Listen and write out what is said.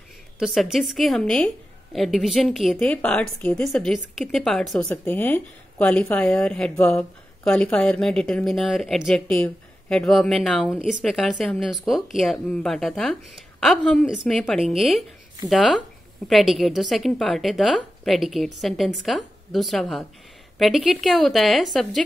तो सब्जेक्ट्स के हमने डिवीजन किए थे, पार्ट्स किए थे। सब्जेक्ट्स के कितने पार्ट्स हो सकते हैं? Qualifier, head verb, qualifier में determiner, adjective, head verb में नाउन, इस प्रकार से हमने उसको किया, बांटा था। अब हम इसमें पढ़ेंगे the predicate, जो सेकंड पार्ट है the predicate, sentence का दूसरा भाग। प्रेडिकेट क्या होता है? सब्जेक्ट।